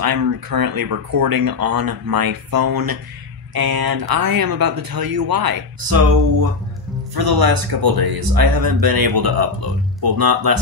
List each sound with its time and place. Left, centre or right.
0.0 s speech: right
7.2 s speech: right